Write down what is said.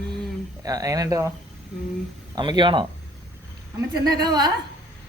എങ്ങനെയുണ്ടോ? അമ്മയ്ക്ക് വേണോ? അമ്മ ചെന്നേക്കാവാ.